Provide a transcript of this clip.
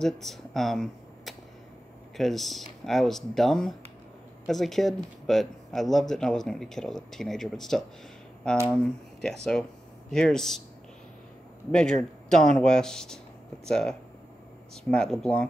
It, because I was dumb as a kid, but I loved it. And I wasn't even a kid, I was a teenager, but still. Yeah, so here's Major Don West. That's Matt LeBlanc.